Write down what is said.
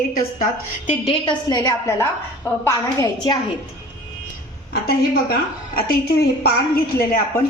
Date असतात, ते date असलेले आपल्याला पानं घ्यायची आहेत. आता हे बघा, आता इथे हे पान घेतलेले आपण.